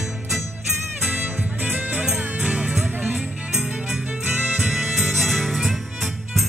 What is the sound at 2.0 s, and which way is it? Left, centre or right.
Music, centre.